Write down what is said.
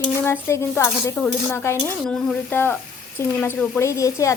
চিংড়ি মাছটা কিন্তু আগে থেকে হলুদ মাখায়নি, নুন হলুদটা চিংড়ি মাছের ওপরেই দিয়েছে। আর